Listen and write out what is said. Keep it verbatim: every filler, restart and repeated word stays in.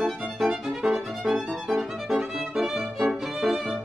(no speech)